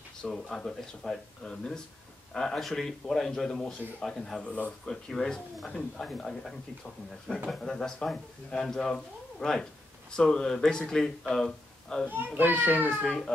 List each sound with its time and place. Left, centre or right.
0.2 s a man's voice: centre
4.4 s speech: left
4.8 s a man's voice: centre
12.6 s a child's voice: right
12.9 s a man's voice: centre